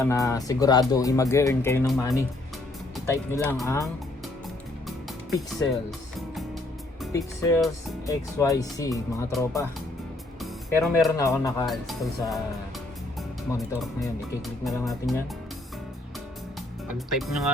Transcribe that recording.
Na sigurado mag-earn kayo ng money. I-type nyo lang ang Pixels. Pixels XYZ, mga tropa. Pero meron na ako naka-install sa monitor ngayon. I-click na lang natin yan. Pag type nyo nga.